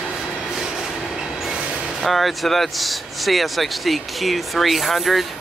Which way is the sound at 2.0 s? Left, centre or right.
Centre.